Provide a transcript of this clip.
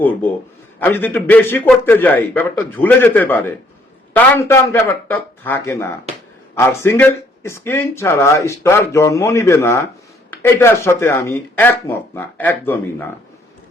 করব। আমি যদি একটু বেশি করতে যাই, ব্যাপারটা ঝুলে যেতে পারে, টান টান ব্যাপারটা থাকে না। আর সিঙ্গেল স্ক্রিন ছাড়া স্টার জন্ম নিবে না, এটার সাথে আমি একমত না, একদমই না।